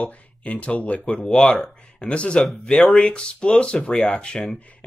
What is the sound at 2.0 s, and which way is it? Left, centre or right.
Speech, left.